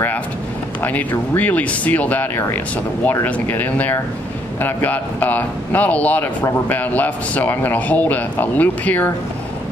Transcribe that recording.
Graft. I need to really seal that area so that water doesn't get in there. And I've got not a lot of rubber band left, so I'm going to hold a loop here.